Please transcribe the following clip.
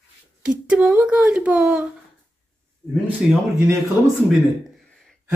Gitti baba galiba. Emin misin Yağmur, yine yakalamasın beni?